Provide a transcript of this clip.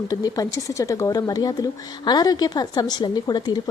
ఉంటుంది. పనిచేసే చోట గౌరవ మర్యాదలు, అనారోగ్య సమస్యలన్నీ కూడా తీరిపోతాయి.